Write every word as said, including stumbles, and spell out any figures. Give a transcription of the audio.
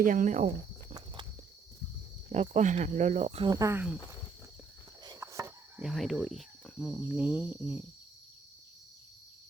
ยังไม่ออก แล้วก็หาเลาะๆข้างล่าง เดี๋ยวให้ดูอีกมุมนี้นี่